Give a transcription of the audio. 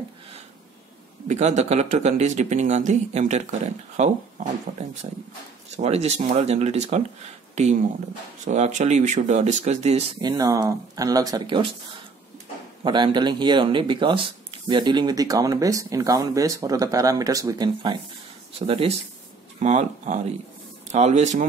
Because the collector current is depending on the emitter current. How? Alpha times I. So what is this model? Generally it is called T model. So actually we should discuss this in analog circuits, but I am telling here only because we are dealing with the common base. In common base, what are the parameters we can find? So that is small re. Always remember.